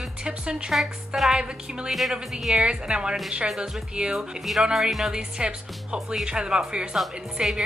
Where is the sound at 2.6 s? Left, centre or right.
Right.